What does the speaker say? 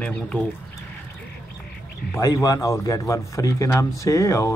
हूँ तो by one और get one free के नाम से। और।